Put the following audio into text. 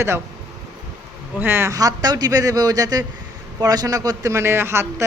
দাও। ও হ্যাঁ, হাতটাও টিপে দেবে ও, যাতে পড়াশোনা করতে মানে হাতটা।